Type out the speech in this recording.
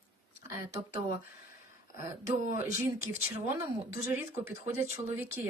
Тобто до жінки в червоному дуже рідко підходять чоловіки.